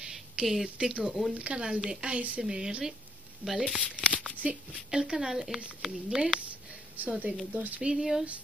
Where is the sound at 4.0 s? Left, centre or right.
Right.